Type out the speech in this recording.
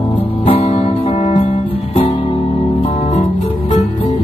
(no speech)